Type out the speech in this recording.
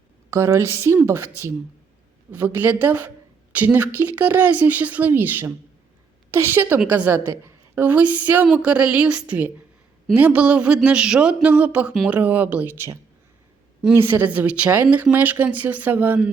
Король Сімба, втім, виглядав чи не в кілька разів щасливішим. Та що там казати, в усьому королівстві не було видно жодного похмурого обличчя, ні серед звичайних мешканців саванни,